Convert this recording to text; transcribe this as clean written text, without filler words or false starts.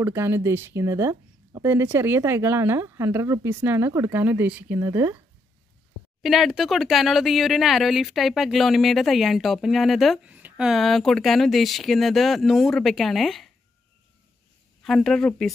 കൊടുക്കാൻ ഉദ്ദേശിക്കുന്നത്. അപ്പോൾ ഇതിന്റെ ചെറിയ തൈകളാണ്, 100 റുപ്പീസിനാണ് കൊടുക്കാൻ ഉദ്ദേശിക്കുന്നത്. പിന്നെ അടുത്ത് കൊടുക്കാനുള്ളത് ഈ ഒരു narrow leaf type അഗ്ലോണിമയുടെ തൈയാണ് കേട്ടോ. അപ്പം ഞാനത് കൊടുക്കാൻ ഉദ്ദേശിക്കുന്നത് 100 രൂപയ്ക്കാണ്, 100 റുപ്പീസ്.